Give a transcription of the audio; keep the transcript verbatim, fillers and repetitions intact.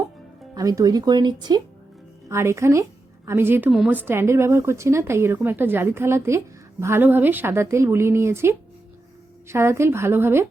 আমি তৈরি করে নিচ্ছি। আর এখানে আমি যেহেতু মোমো স্ট্যান্ডের ব্যবহার করছি না, তাই এরকম একটা জালি থালাতে ভালোভাবে সাদা তেল বুলিয়ে নিয়েছি। সাদা তেল ভালোভাবে।